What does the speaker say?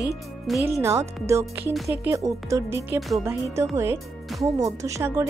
নীল নদ দক্ষিণ থেকে উত্তর দিকে প্রবাহিত হয়ে ভূমধ্যসাগরে।